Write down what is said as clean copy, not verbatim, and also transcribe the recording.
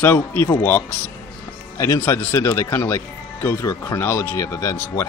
So Aoife walks, and inside the Zendo, they kind of like go through a chronology of events, of what